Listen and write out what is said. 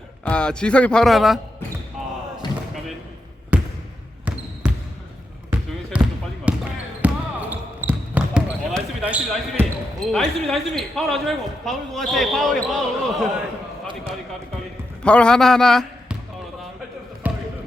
아, 지성이 파울 하나. 아, 까비. 조용히 체력 좀 빠진 것 같아. 어, nice 비, nice 비, nice 비. Nice 비, nice 비. 파울 하지 말고. 파울인 것 같아. 파울이야, 파울. 까비, 까비, 까비, 까비. 파울 하나 하나. 파울 하나.